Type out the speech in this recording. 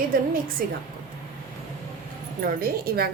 ಇದನ್ನು ಮಿಕ್ಸಿಗೆ ಹಾಕೋದು ನೋಡಿ ಇವಾಗ.